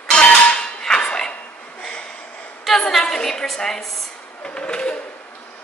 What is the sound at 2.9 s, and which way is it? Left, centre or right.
Speech, centre.